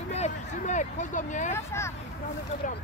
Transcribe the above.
Szymek, Szymek, chodź do mnie! I Franek do bramki.